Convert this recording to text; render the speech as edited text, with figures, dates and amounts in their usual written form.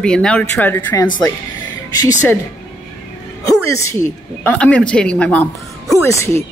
Now to try to translate. She said, "Who is he?" I'm imitating my mom. "Who is he?